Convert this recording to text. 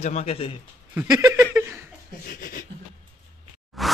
जमा कैसे है?